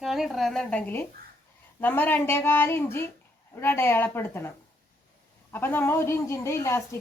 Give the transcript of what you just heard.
ഇടണമെന്നുണ്ടെങ്കിൽ നമ്മൾ 2.25 ഇഞ്ച് ഇവിടെ അടയാളപ്പെടുത്തണം. അപ്പം നമ്മൾ 1 ഇഞ്ചിന്റെ ഇലാസ്റ്റിക്.